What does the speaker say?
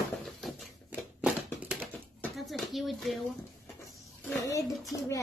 That's what he would do. And the T-Rex.